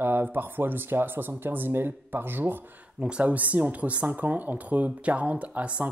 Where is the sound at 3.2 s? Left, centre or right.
Right.